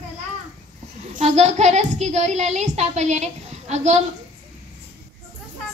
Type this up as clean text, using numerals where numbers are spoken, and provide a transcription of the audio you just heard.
अगं खरंच की ग, हिला लईच ताप आली आहे अगं.